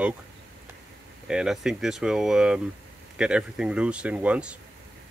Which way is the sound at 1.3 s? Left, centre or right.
Centre.